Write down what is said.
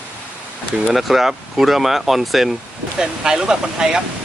ถึงแล้วนะครับคุรามะออนเซ็น เซ็นไทยรูปแบบคนไทยครับ